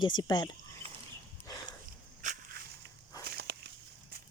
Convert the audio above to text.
78